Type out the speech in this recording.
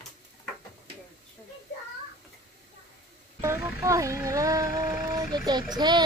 Có hình là cho chạy xe.